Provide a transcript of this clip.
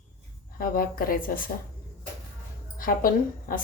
हा भाग करायचा असा, हा पण.